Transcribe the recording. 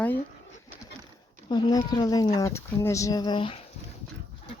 Одне кроленятко не живе.